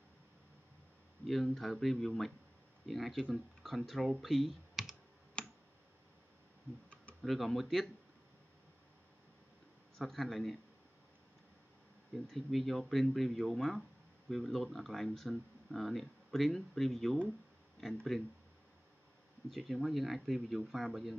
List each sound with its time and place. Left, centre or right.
1.2 s speech: centre
5.4 s tick: centre
7.2 s speech: centre
9.9 s speech: centre
12.3 s speech: centre
19.5 s speech: centre